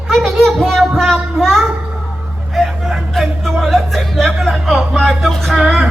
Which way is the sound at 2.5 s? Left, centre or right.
Centre.